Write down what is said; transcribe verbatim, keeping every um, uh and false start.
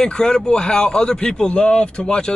Incredible how other people love to watch other